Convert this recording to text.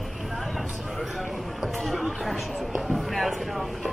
No, I was gonna ask.